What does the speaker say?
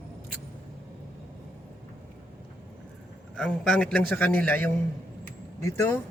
Ang pangit lang sa kanila yung dito.